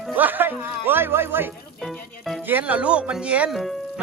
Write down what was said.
เว้ยเว้ยเว้ยเว้ย เย็นเหรอลูกมันเย็น